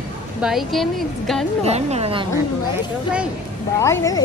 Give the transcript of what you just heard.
බයි කියන්නේ ගන්නවා. ගන්නවා ගන්නවා. ටොමැටෝ බයි. බයි නෙවෙයි.